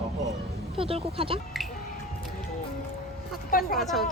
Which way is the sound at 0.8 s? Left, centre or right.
Centre.